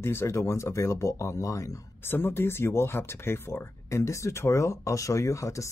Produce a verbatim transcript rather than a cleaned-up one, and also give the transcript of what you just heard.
These are the ones available online. Some of these you will have to pay for. In this tutorial, I'll show you how to